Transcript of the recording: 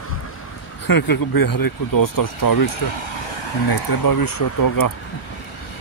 Kako bi ja rekao, dosta čovjek, ne treba više od toga.